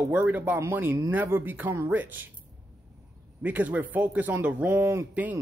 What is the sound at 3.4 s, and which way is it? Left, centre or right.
Speech, right.